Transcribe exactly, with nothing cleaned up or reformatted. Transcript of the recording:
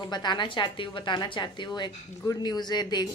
बताना चाहती हूँ बताना चाहती हूँ एक गुड न्यूज़ है।